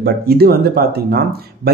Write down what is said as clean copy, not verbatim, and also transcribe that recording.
But இது வந்து பார்த்தீங்கன்னா பை.